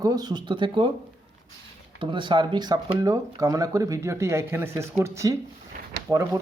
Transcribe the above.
সুস্থ থেকো। তোমাদের সার্বিক সাফল্য কামনা করে ভিডিওটি এখানে শেষ করছি। পরবর্তী।